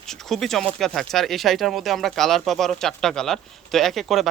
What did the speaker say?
খুবই চমৎকার থাকছে। আর এই শাড়িটার মধ্যে আমরা কালার পাবো আরও 4টা কালার। তো এক এক করে।